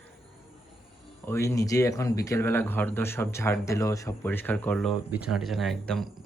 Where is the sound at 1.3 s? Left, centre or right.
Centre.